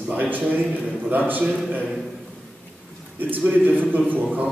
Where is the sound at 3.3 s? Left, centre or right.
Right.